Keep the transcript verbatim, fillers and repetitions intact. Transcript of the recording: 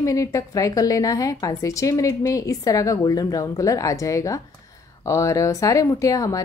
Minute तक fry कर लेना है। पाँच से छः मिनट में इस तरह का golden brown colour आ जाएगा और सारे मुठिया हमारे।